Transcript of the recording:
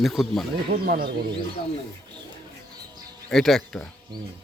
নিখুঁত মানে। নিখুঁত মানের গরু ভাই। এটা একটা।